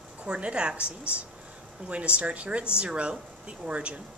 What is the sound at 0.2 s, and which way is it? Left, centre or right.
Speech, right.